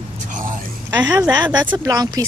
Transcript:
Tie. I have that. That's a long piece.